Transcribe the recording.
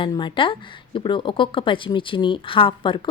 అనమాట. ఇప్పుడు ఒక్కొక్క పచ్చిమిర్చిని హాఫ్ వరకు.